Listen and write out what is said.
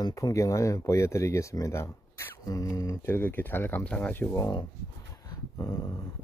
풍경을 보여드리겠습니다. 즐겁게 잘 감상하시고.